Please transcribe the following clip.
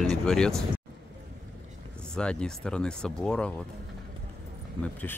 Дворец. С задней стороны собора вот мы пришли.